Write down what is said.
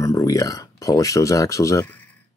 Remember we polished those axles up?